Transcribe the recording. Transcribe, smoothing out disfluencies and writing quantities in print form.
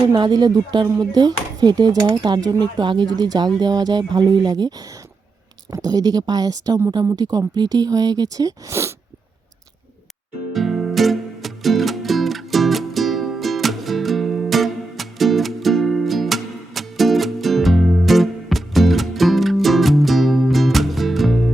না দিলে দুধটার মধ্যে ফেটে যায়, তার জন্য একটু আগে যদি জাল দেওয়া যায় ভালোই লাগে। তো এদিকে পায়েসটাও মোটামুটি কমপ্লিটই হয়ে গেছে।